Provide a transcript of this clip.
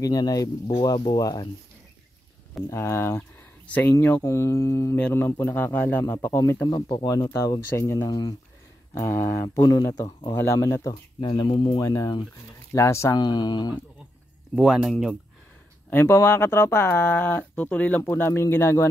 Ganyan ay buwa-buwaan. Sa inyo kung meron man po nakakaalam, pa-comment naman po kung ano tawag sa inyo ng puno na to o halaman na to na namumunga ng lasang buwa ng nyog. Ayun po mga katropa, tutuloy lang po namin yung ginagawa.